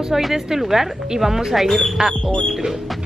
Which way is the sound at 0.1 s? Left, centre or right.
Centre.